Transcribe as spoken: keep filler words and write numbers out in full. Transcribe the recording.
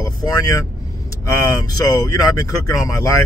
California. Um, so, you know, I've been cooking all my life.